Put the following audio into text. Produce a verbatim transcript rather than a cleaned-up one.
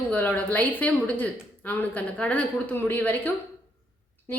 உங்களோட லைஃபே முடிஞ்சுது. அவனுக்கு அந்த கடனை கொடுத்து முடிய வரைக்கும்.